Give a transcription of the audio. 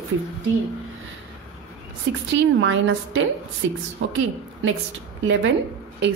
15. 16 minus 10, 6. Okay, next 11.